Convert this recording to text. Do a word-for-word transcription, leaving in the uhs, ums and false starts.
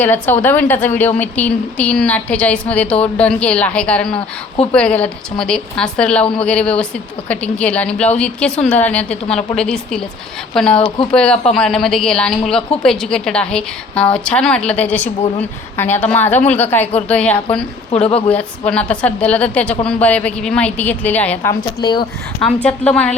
गेला. चौदा मिनटाचा व्हिडिओ मी तीन तीन अठ्ठेचाळीसमध्ये तो डन केलेला आहे, कारण खूप वेळ गेला त्याच्यामध्ये. अस्तर लावून वगैरे व्यवस्थित कटिंग केलं आणि ब्लाऊज इतके सुंदर आले ना, ते तुम्हाला पुढे दिसतीलच. पण खूप वेळ गप्पा मारण्यामध्ये गेला आणि मुलगा खूप एज्युकेटेड आहे. छान वाटलं त्याच्याशी बोलून. आणि आता माझा मुलगा काय करतो हे आपण पुढं बघूयाच. पण आता सध्याला तर त्याच्याकडून बऱ्यापैकी मी माहिती घेतलेली आहे. आता आमच्यातलं आमच्यातलं म्हणायला.